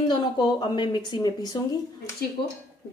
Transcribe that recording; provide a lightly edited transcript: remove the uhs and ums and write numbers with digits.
इन दोनों को अब मैं मिक्सी में पीसूंगी। मिर्ची को।